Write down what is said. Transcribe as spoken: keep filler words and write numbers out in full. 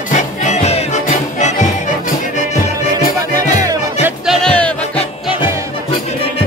Che teneva, che teneva.